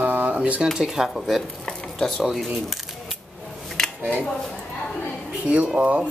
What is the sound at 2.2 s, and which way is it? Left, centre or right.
Speech, centre.